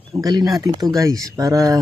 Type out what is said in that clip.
Tanggalin natin to guys para